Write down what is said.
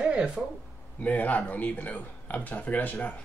Folk? Man, I don't even know. I'm trying to figure that shit out.